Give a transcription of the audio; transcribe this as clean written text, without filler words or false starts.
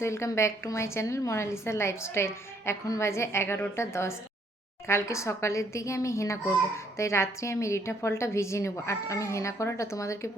Welcome back to my channel Monalisa lifestyle. এখন বাজে 11:10। কালকে সকালের দিকে আমি হেনা করব, তাই রাত্রে আমি রিঠা ফলটা ভিজিয়ে নেব। আর আমি হেনা করাটা তোমাদেরকে